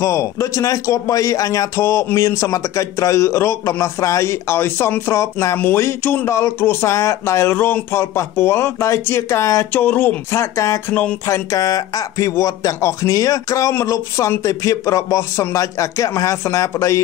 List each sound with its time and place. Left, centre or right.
0.0 s a man's voice: left
9.7 s speech: left
10.3 s a man's voice: left
10.9 s speech: centre
11.5 s a man's voice: left